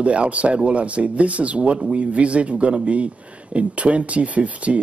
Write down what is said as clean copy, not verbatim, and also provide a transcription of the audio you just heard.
The outside world and say, this is what we envisage we're going to be in 2050,